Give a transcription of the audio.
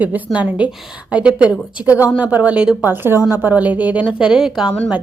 చూపిస్తున్నానండి. అయితే పెరుగు చిక్కగా ఉన్నా పర్వాలేదు, పలచగా ఉన్నా పర్వాలేదు, ఏదైనా సరే కామన్.